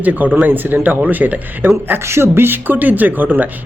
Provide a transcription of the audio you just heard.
যে ঘটনা, ইনসিডেন্টটা হলো সেটাই। এবং 120 কোটির যে ঘটনা,